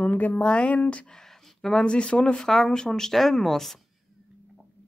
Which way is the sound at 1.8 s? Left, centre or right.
Centre.